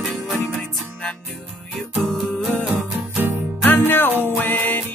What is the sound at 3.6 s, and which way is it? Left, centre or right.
Music, left.